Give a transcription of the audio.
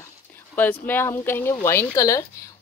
पर इसमें हम कहेंगे वाइन कलर।